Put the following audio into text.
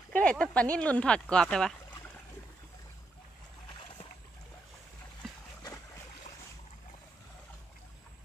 ก็ได้แต่ปลานิลรุ่นทอดกรอบแต่ว่า